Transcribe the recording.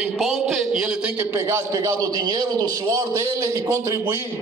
Ponte e ele tem que pegar do dinheiro, do suor dele e contribuir.